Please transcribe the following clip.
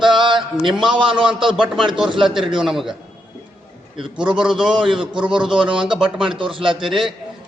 ನಿಮ್ಮವ ಅನ್ನುವಂಥದ್ದು ಬಟ್ ಮಾಡಿ ತೋರಿಸ್ಲಾತ್ತೀರಿ ನೀವು ನಮಗೆ. ಇದು ಕುರುಬರದು, ಇದು ಕುರುಬರದು ಅನ್ನುವಂಗೆ ಬಟ್ ಮಾಡಿ ತೋರಿಸ್ಲಾತ್ತೀರಿ.